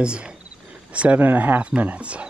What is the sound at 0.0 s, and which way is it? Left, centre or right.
Speech, right.